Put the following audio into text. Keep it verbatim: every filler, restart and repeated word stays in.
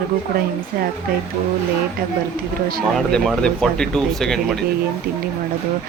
ಕೂಡ ಹಿಂಸೆ ಆಗ್ತಾಯಿತ್ತು. ಲೇಟಾಗಿ ಬರ್ತಿದ್ರು. ಮಾಡಿದೆ, ಮಾಡಿದೆ, forty-two second ಮಾಡಿದೆ. ಏನು ತಿಂಡಿ ಮಾಡೋದು?